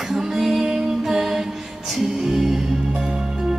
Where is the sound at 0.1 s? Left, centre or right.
Centre.